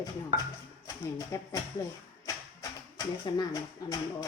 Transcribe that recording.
พี่น้อง แห้งแป๊บๆเลย เดี๋ยวก็น้ำอันนั้นออ